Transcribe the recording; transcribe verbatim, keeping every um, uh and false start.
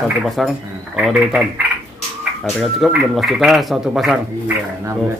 Satu pasang. Oh, di hutan. Harga cukup enam belas juta satu pasang. Iya, enam belas.